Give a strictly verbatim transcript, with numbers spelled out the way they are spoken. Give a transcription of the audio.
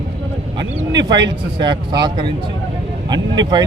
అన్ని ఫైల్స్ సహకరించి అన్ని ఫైల్స్.